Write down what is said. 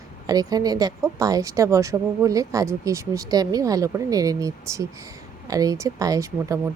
আর এখানে দেখো পায়েসটা বসাবো বলে কাজু কিশমিশটা আমি ভালো করে নেড়ে নিচ্ছি। আর এই যে পায়েস মোটামুটি।